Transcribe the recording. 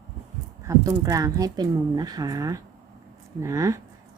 พับตรงกลางให้เป็นมุมนะคะ นะ